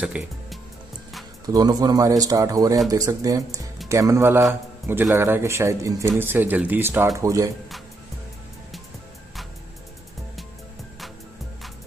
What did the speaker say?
सके। तो दोनों फ़ोन हमारे स्टार्ट हो रहे हैं, आप देख सकते हैं। कैमन वाला मुझे लग रहा है कि शायद इन्फिनिक्स से जल्दी स्टार्ट हो जाए।